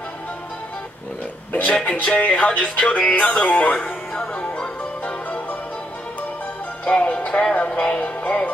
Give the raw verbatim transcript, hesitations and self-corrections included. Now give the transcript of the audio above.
Run that back. J and J, I just killed another one. J twelve made this.